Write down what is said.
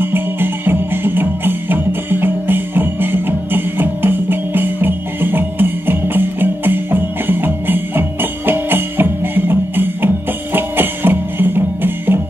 (no speech)